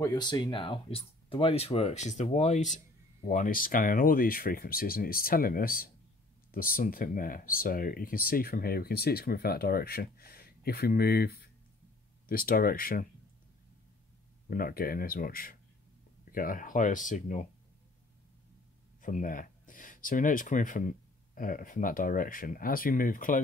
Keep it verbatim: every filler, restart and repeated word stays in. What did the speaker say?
What you'll see now is the way this works is the wide one is scanning all these frequencies and it's telling us there's something there. So you can see from here, we can see it's coming from that direction. If we move this direction, we're not getting as much. We get a higher signal from there. So we know it's coming from, uh, from that direction. As we move closer,